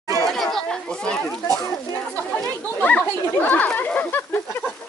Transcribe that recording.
抑えてるんですよ。早い、どんどん前に。